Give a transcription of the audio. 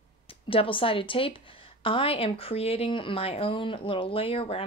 Double-sided tape. I am creating my own little layer where I'm